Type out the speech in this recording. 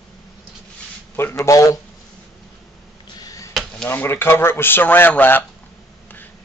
Put it in a bowl. And then I'm going to cover it with saran wrap.